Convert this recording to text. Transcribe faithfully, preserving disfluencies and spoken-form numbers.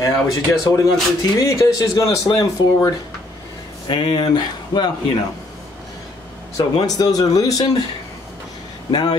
And I would suggest holding onto the T V because she's gonna slam forward and, well, you know. So once those are loosened, now